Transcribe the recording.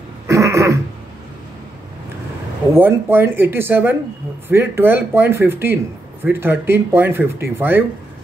1.87, फिर 12.15, फिर 13.55।